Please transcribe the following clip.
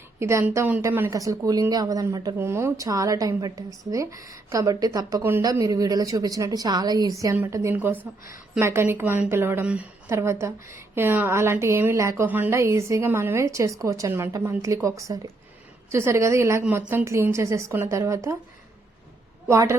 ఇదంతా ఉంటే మనకి అసలు కూలింగే అవ్వదన్నమాట రూము, చాలా టైం పట్టేస్తుంది. కాబట్టి తప్పకుండా మీరు వీడియోలో చూపించినట్టు చాలా ఈజీ అనమాట. దీనికోసం మెకానిక్ వాళ్ళని పిలవడం, తర్వాత అలాంటి ఏమీ లేకోకుండా ఈజీగా మనమే చేసుకోవచ్చు అనమాట మంత్లీకి ఒకసారి. చూసారు కదా, ఇలా మొత్తం క్లీన్ చేసేసుకున్న తర్వాత వాటర్.